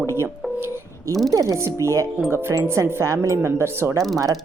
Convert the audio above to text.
முடியும். இந்த ரெசிபியை உங்கள் friends and family மெம்பர்ஸோட மறக்க.